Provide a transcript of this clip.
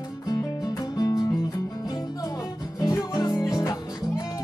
どうも、キューブルスでした。